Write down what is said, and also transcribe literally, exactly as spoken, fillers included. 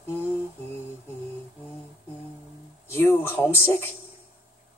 You homesick?